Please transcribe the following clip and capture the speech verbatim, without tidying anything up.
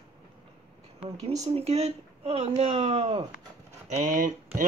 Come on, give me something good. Oh no! And an